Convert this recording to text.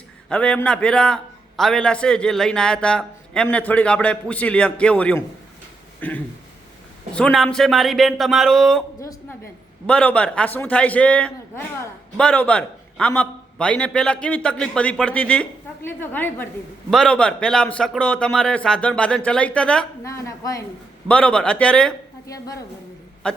હવે એમના ભેરા આવેલા છે જે લઈને આવ્યા હતા, એમને થોડીક આપણે પૂછી લઈએ કેવું રહ્યું. શું નામ છે મારી બેન તમારું? જ્યોત્સનાબેન. બરોબર. આ શું થાય છે? ઘરવાળા. બરોબર. આમાં ભાઈને પહેલાં કેવી તકલીફ બધી પડતી હતી? તકલીફ તો ઘણી પડતી હતી. બરોબર. પહેલાં આમ સકડો તમારે સાધન બાધન ચલાવતા હતા? ના ના, કોઈ નહીં. બરોબર. અત્યારે? અત્યારે બરોબર બધું.